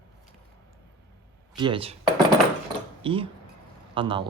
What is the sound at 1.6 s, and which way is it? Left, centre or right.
Speech, centre.